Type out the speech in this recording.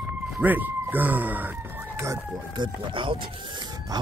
Ready. Good boy, good boy, good boy. Out. Out.